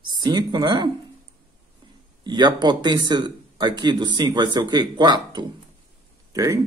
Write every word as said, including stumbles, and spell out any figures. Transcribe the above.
cinco, né? E a potência aqui do cinco vai ser o quê? quatro, ok?